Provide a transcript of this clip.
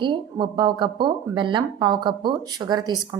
ముప్పావు కప్పు బెల్లం, పావు కప్పు షుగర్ తీసుకుంటాం.